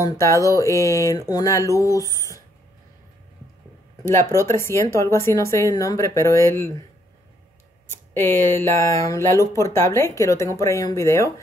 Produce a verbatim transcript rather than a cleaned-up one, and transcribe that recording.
Montado en una luz, la Pro trescientos, algo así, no sé el nombre, pero el, eh, la, la luz portable, que lo tengo por ahí en un video.